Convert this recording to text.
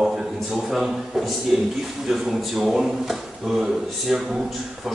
Wird. Insofern ist die entgiftende Funktion sehr gut.